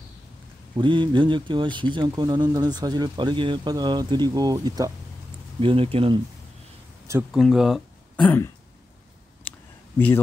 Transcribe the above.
우리 면역계와 쉬지 않고 나눈다는 사실을 빠르게 받아들이고 있다. 면역계는 접근과 미지도.